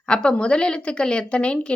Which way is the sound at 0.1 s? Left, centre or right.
Centre.